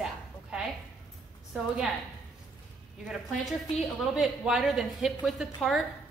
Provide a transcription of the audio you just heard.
Okay? So again, you're gonna plant your feet a little bit wider than hip width apart.